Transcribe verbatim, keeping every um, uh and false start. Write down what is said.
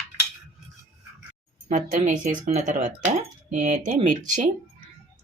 మొత్తం వేసేసుకున్న తర్వాత నేనైతే మిర్చి.